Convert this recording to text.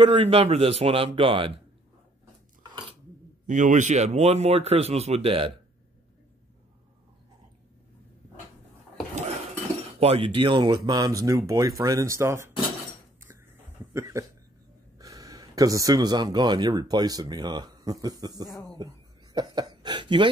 Gonna remember this when I'm gone. You're gonna wish you had one more Christmas with Dad. While you're dealing with Mom's new boyfriend and stuff. Because as soon as I'm gone, you're replacing me, huh? No. You ain't.